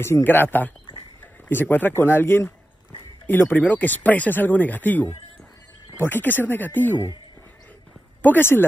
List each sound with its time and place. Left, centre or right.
0.0 s speech: left
8.2 s speech: left